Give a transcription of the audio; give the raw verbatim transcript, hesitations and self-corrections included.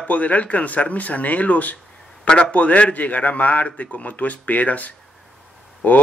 Poder alcanzar mis anhelos, para poder llegar a amarte como tú esperas. Oh.